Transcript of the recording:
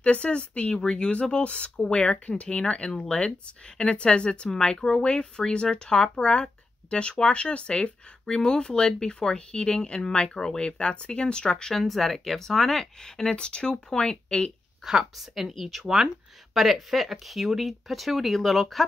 This is the reusable square container and lids, and it says it's microwave, freezer, top rack, dishwasher safe, remove lid before heating and microwave. That's the instructions that it gives on it, and it's 2.8 cups in each one, but it fit a cutie patootie little cup.